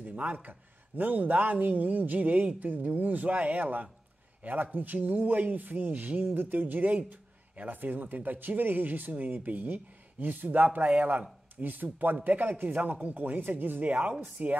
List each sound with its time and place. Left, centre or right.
0.0 s speech: right